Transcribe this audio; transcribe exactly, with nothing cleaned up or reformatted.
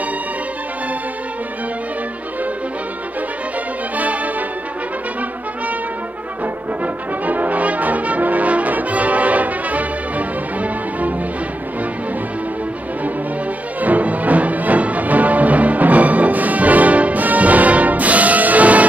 (no speech)